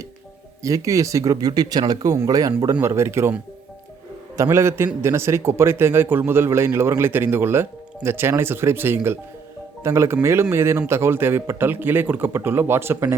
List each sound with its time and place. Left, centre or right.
0.6 s speech: right
2.8 s a man's voice: right
4.5 s a man's voice: right
9.8 s a man's voice: right